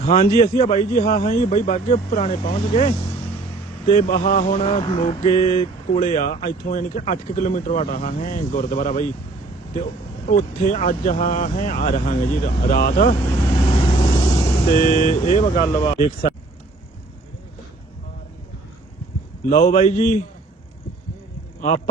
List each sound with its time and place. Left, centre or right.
0.0 s a man's voice: left
1.4 s mantra: left
10.2 s mantra: left
12.6 s a man's voice: left
13.4 s vehicle: centre
15.7 s mantra: centre
19.5 s mantra: left